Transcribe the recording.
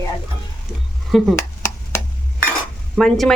మంచి.